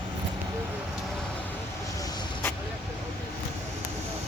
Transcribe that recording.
Były, no, ale jak ten ogień.